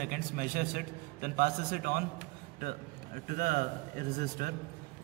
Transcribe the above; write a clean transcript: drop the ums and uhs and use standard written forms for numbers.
Seconds, measures it, then passes it on to the resistor.